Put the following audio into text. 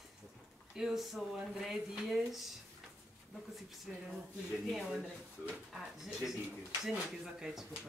Eu sou o André Dias. Não consigo perceber quem é o André. Ah, Janicas. Janicas, ok, desculpa.